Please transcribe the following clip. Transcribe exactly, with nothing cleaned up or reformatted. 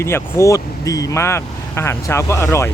เนี่ยโคตรดีมาก อาหารเช้าก็อร่อย